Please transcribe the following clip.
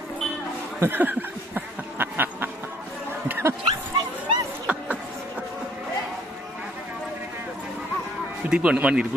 తిప్పండి మన.